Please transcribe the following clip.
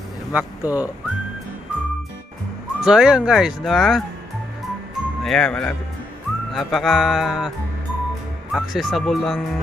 McDo. So ayan guys, di ba? Ayan, malapit. Napaka accessible ang